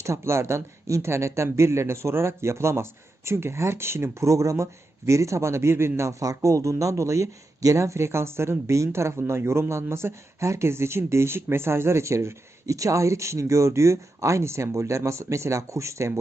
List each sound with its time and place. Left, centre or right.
0.0 s speech: right
6.0 s speech: right